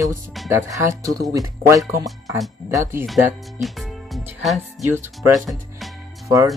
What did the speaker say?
News that has to do with Qualcomm, and that is that it has just present four